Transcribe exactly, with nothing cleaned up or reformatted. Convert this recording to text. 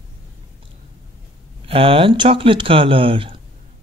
and chocolate color.